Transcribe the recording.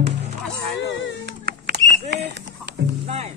Hello. 6-9.